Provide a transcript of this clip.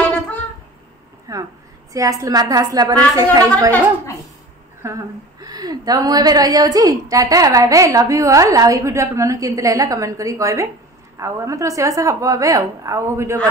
ହଁ, ସେ ଆସିଲେ, ମାଧା ଆସିଲା ପରେ ସେ ଖାଇକି କହିବ। ହଁ, ତ ମୁଁ ଏବେ ରହିଯାଉଛି। Tata, bye bye, love you all. ଆଉ ଏଇ ଭିଡ଼ିଓ ଆପଣମାନଙ୍କୁ କେମିତି ଲାଗିଲା କମେଣ୍ଟ କରିକି କହିବେ। ଆଉ ଆମର ତ ରୋଷେଇବାସ ହବ ଏବେ, ଆଉ ଭିଡ଼ିଓ।